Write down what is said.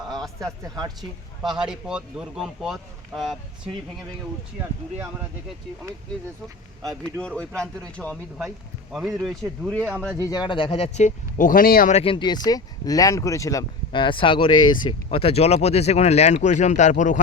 আস্তে আস্তে হাঁটছি, পাহাড়ি পথ, দুর্গম পথ, সিঁড়ি ভেঙে ভেঙে উঠছি। আর দূরে আমরা দেখেছি, অমিত প্লিজ এসো, ভিডিওর ওই প্রান্তে রয়েছে অমিত ভাই, অমিত রয়েছে। দূরে আমরা যে জায়গাটা দেখা যাচ্ছে ওখানেই আমরা কিন্তু এসে ল্যান্ড করেছিলাম, সাগরে এসে, অর্থাৎ জলপথে এসে ওখানে ল্যান্ড করেছিলাম। তারপর ওখানে।